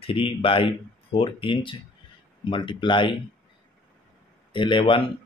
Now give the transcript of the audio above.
3 by 4 inch multiply 11।